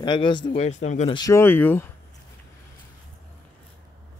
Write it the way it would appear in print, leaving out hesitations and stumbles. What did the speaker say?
There goes the waste. I'm gonna show you.